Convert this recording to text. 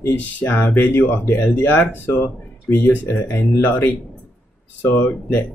each value of the LDR. So we use an analog read so that.